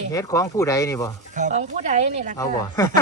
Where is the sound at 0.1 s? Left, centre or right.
Centre.